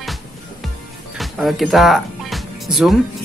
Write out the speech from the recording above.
Kita zoom.